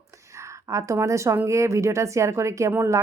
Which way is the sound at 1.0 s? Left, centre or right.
Right.